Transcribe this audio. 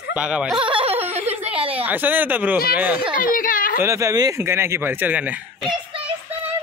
भागा भाई. ऐसा नहीं होता ब्रो. चलो फिर अभी गण्या की बारी. चल गण्या.